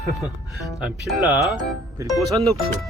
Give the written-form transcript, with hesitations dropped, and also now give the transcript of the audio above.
다음 필라, 그리고 선루프.